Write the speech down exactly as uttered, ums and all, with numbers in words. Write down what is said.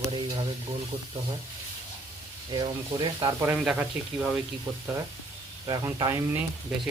এবার এইভাবে গোল করতে হয় এরকম করে। তারপরে আমি দেখাচ্ছি কিভাবে কি করতে হয়। তো এখন টাইম নেই বেশি।